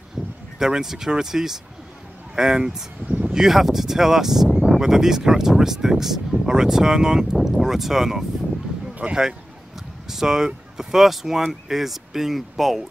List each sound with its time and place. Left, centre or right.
0.6 s speech: centre
3.1 s a sound: right
3.3 s speech: centre
7.3 s speech: centre